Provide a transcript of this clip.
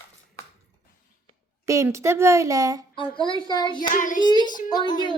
Benimki de böyle. Arkadaşlar şimdi Yerleştik, şimdi oynuyoruz.